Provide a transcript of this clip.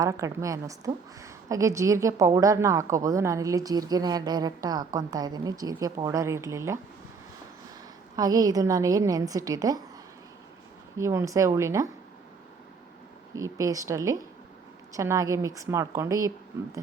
ಕಡಿಮೆ ಅನ್ನಿಸ್ತು. ಹಾಗೆ ಜೀರಿಗೆ ಪೌಡರ್ನ ಹಾಕ್ಕೋಬೋದು. ನಾನಿಲ್ಲಿ ಜೀರಿಗೆನೇ ಡೈರೆಕ್ಟಾಗಿ ಹಾಕ್ಕೊತಾ ಇದ್ದೀನಿ, ಜೀರಿಗೆ ಪೌಡರ್ ಇರಲಿಲ್ಲ. ಹಾಗೆ ಇದು ನಾನು ಏನು ನೆನೆಸಿಟ್ಟಿದ್ದೆ ಈ ಹುಣಸೆ ಹುಳಿನ ಈ ಪೇಸ್ಟಲ್ಲಿ ಚೆನ್ನಾಗಿ ಮಿಕ್ಸ್ ಮಾಡಿಕೊಂಡು ಈ.